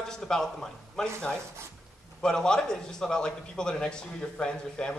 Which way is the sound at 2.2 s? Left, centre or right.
Centre.